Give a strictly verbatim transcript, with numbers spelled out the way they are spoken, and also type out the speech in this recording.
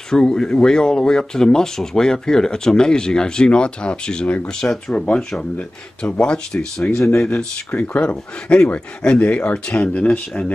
Through way all the way up to the muscles, way up here. It's amazing. I've seen autopsies and I sat through a bunch of them that, to watch these things, and they, it's incredible. Anyway, and they are tendinous and